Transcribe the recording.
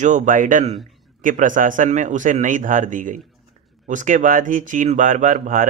जो बाइडन के प्रशासन में उसे नई धार दी गई। उसके बाद ही चीन बार बार भारत।